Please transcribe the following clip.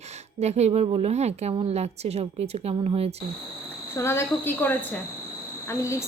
দেখো এবার বলো হ্যাঁ কেমন লাগছে, সব কিছু কেমন হয়েছে। সোনা দেখো কি করেছে, আমি।